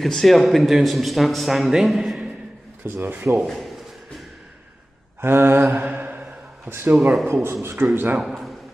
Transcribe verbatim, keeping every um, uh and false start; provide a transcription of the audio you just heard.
You can see I've been doing some sanding because of the floor. Uh, I've still got to pull some screws out.